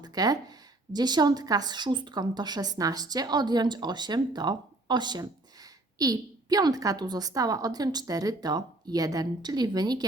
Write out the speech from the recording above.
Dziesiątka z szóstką to 16, odjąć 8 to 8. I piątka tu została, odjąć 4 to 1, czyli wynikiem.